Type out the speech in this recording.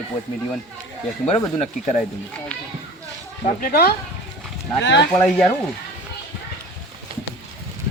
5 minute ભેંસનું બરાબર બધું નક્કી કરાવી દઉં. કમ્પ્લીટ હો. ના કેવું પડે યાર હું.